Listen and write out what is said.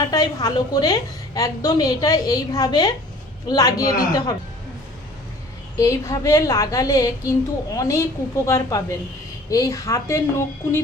ভালো করে একদম এটা এইভাবে লাগিয়ে দিতে হবে। এইভাবে লাগালে কিন্তু অনেক উপকার পাবেন। এই হাতের নখকুনি।